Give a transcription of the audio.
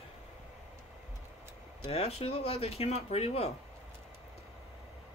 They actually look like they came out pretty well.